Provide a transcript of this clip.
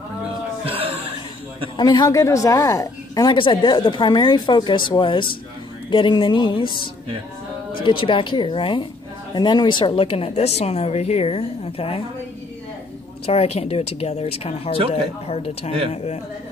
I mean, how good was that? And like I said, the primary focus was getting the knees to get you back here, right? And then we start looking at this one over here, okay? Sorry I can't do it together. It's kind of hard to time it. But.